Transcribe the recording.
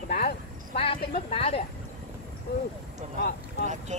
កដាលស្វាតិចមើលកដាលនេះអឺអ។